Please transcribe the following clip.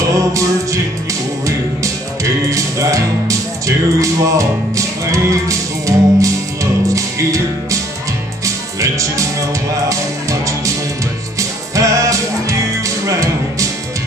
Virginia real, tear you down, tear you all the things a woman loves to hear. Let you know how much it means having you around.